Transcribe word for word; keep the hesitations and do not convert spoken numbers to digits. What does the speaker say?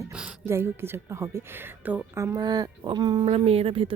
যাই হোক, কিছু একটা হবে। তো আমরা আমরা মেয়েরা ভেতরে।